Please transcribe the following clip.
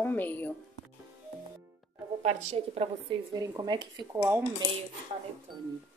Ao meio. Eu vou partir aqui pra vocês verem como é que ficou ao meio esse panetone.